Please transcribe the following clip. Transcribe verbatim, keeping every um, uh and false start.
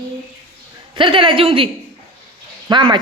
तर त्याला जेवून दे मामा.